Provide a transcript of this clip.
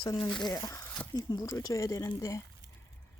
썼는데 물을 줘야 되는데.